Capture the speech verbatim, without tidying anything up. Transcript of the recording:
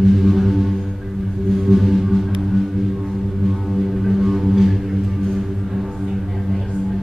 (no speech)